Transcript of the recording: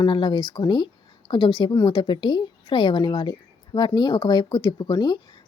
వేసుకొని కొంచెం సేపు మూత పెట్టి ఫ్రై అవ్వనివ్వాలి. వాటిని ఒకవైపుకు తిప్పుకొని.